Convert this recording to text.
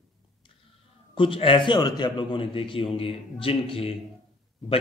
कुछ ऐसे औरतें आप लोगों ने देखी होंगी जिनके।